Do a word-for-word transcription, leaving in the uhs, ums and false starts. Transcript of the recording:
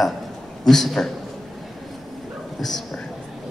Lucifer. Lucifer.